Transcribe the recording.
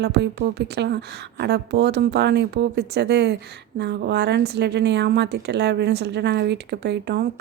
போய் பூ பிக்கலாம். அட போதும்பா நீ பூ பிச்சது, நான் வரேன்னு சொல்லிட்டு நீ ஏமாற்றிட்டல அப்படின்னு சொல்லிட்டு நாங்கள் வீட்டுக்கு போயிட்டோம்.